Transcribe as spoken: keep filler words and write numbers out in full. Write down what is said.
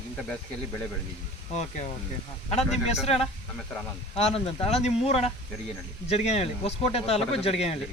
ಇಂಥ ಬೇಸಿಗೆಯಲ್ಲಿ ಬೆಳೆ ಬೆಳೆದಿದ್ವಿ. ಓಕೆ ಓಕೆ ಅಣ್ಣ, ನಿಮ್ಮ ಹೆಸರು ಅಣ್ಣ? ನಮ್ಮ ಹೆಸರು ಆನಂದ್. ಆನಂದ್ ಅಂತ. ಅಣ್ಣ, ನಿಮ್ಮ ಊರಣ್ಣ? ಜಡಿಗೇನಹಳ್ಳಿ. ಜಡಿಗೇನಹಳ್ಳಿ, ಹೊಸಕೋಟೆ ತಾಲೂಕು ಜಡಿಗೇನಹಳ್ಳಿ.